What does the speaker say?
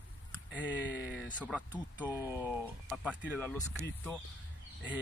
E soprattutto a partire dallo scritto.